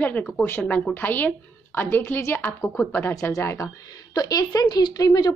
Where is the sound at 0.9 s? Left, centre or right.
Left.